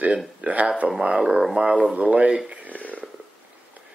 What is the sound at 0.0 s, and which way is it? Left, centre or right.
Speech, right.